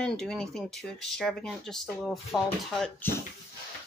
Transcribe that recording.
Didn't do anything too extravagant, just a little fall touch.